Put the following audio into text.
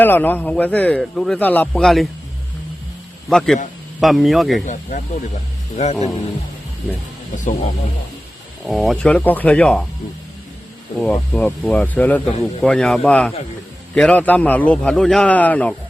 လီၤနီၤ အဝဲသ့ၣ်တူၢ်ရ့ၣ်တၢ်လါပှၢ်လံ, ဘၣ်က့ၤပာ်မံအီၣ်က့ၤ, ဆှၢလၢကီၢ်ချၢယီၤ, ပှၤဆှၢလၢတရူးကီၢ်ညါဘၣ်, ကဲထီၣ်တၢ်မၤလိဖးဒိၣ်ညါနီၤ.